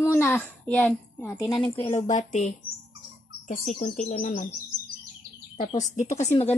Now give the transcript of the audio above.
Muna, yan. Tinanim ko yung alugbati. Kasi kunti lang naman. Tapos dito kasi maganda.